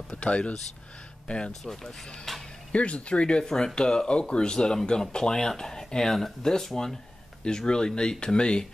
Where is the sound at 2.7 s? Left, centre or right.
Left.